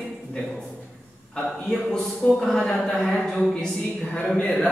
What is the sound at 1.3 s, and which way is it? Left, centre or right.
A man's voice, centre.